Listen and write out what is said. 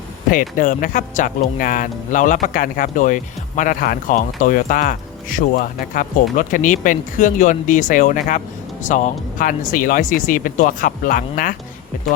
เพจเดิมนะครับจากโรงงานเรารับประกันครับโดยมาตรฐานของ Toyota ชัวนะครับผมรถคันนี้เป็นเครื่องยนต์ดีเซลนะครับ 2,400 ซีซีเป็นตัวขับหลังนะ เป็นตัว